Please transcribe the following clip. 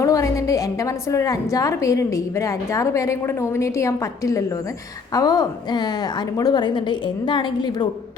പറയുന്നുണ്ട്, എന്റെ മനസ്സിലൊരു 5-6 പേരുണ്ട്, ഇവരെ 5-6 പേരെയും കൂടെ നോമിനേറ്റ് ചെയ്യാൻ പറ്റില്ലല്ലോ എന്ന്. അപ്പോൾ അനുമോള് പറയുന്നുണ്ട്, എന്താണെങ്കിലും ഇവിടെ ഒട്ടും